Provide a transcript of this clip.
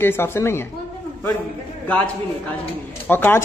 के हिसाब से नहीं है। और कांच भी नहीं, कांच भी नहीं। और कांच।